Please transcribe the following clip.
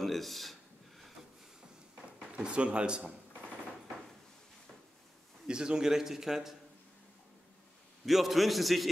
Ist. Kannst du einen Hals haben. Ist es Ungerechtigkeit? Wie oft wünschen sich